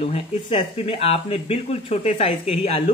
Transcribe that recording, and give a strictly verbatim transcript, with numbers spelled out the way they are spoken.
हैं। इस रेसिपी में आपने बिल्कुल छोटे साइज के ही आलू।